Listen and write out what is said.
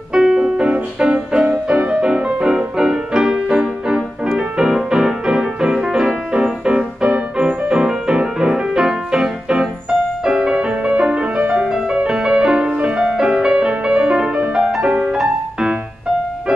(no speech)